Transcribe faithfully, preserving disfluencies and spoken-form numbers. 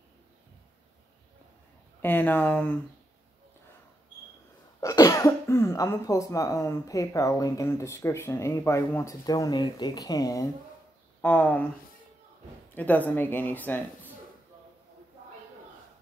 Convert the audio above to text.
And, um, I'm gonna post my um PayPal link in the description. Anybody want to donate, they can. Um, it doesn't make any sense.